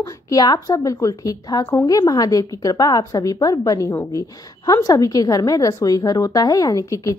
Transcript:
कि आप सब बिल्कुल ठीक ठाक होंगे। महादेव की कृपा आप सभी पर बनी होगी। हम सभी के घर में रसोई घर होता है, यानी कि।